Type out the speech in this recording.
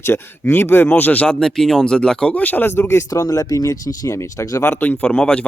Niby może żadne pieniądze dla kogoś, ale z drugiej strony lepiej mieć niż nie mieć. Także warto informować.